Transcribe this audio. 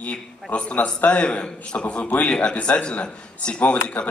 И просто настаиваем, чтобы вы были обязательно 7 декабря.